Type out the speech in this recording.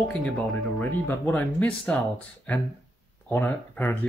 Talking about it already, but what I missed out, and Hohner apparently